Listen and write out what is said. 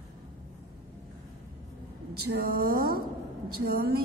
झ, झ में।